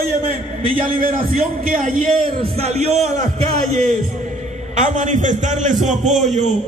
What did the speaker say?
Óyeme, Villa Liberación que ayer salió a las calles a manifestarle su apoyo.